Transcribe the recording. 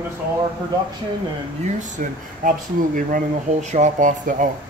Us all our production and use, and absolutely running the whole shop off the